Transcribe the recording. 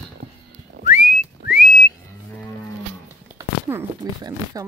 We finally found